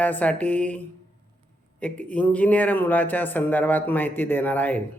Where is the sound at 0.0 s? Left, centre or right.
Centre.